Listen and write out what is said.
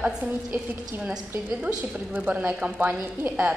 Оценить эффективность предыдущей предвыборной кампании и